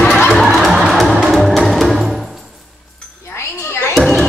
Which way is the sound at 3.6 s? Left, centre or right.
Left.